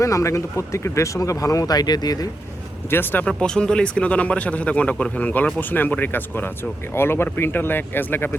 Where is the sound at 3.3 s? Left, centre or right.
Centre.